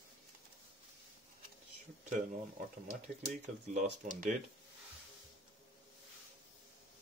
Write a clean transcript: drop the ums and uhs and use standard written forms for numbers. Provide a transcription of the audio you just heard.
Should turn on automatically because the last one did.